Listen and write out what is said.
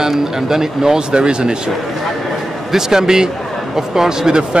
And then it knows there is an issue. This can be, of course, with a